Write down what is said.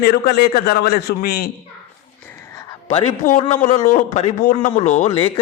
ఎరుకలేక జరవలె సుమి. పరిపూర్ణములో లేక.